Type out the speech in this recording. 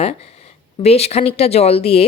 বেশ খানিকটা জল দিয়ে।